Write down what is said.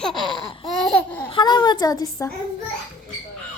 할아버지 어딨어?